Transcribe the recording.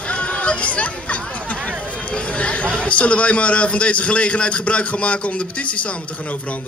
Zullen wij maar van deze gelegenheid gebruik gaan maken om de petitie samen te gaan overhandigen?